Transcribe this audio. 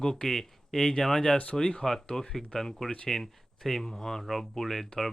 এই জানাজার শরীক হওয়ার তৌফিক দান করেছেন, সেই মহান রব্বুলের দরবার।